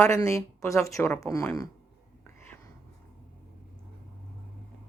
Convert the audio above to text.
Варений позавчора, по-моєму.